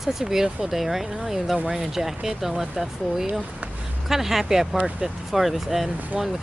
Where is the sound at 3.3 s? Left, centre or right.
Right.